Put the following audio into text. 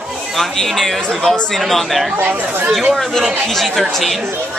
On E! News, we've all seen him on there. You are a little PG-13.